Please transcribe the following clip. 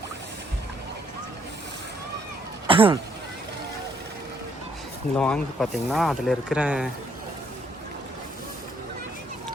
இதில் வாங்கி பார்த்தீங்கன்னா அதில் இருக்கிற.